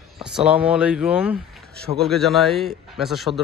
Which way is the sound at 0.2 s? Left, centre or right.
Centre.